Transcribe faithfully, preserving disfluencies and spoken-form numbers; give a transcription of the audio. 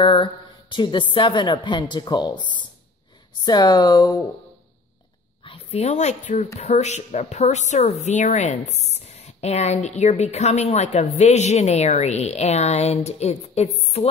To the Seven of Pentacles. So I feel like through pers- perseverance, and you're becoming like a visionary, and it, it's slow.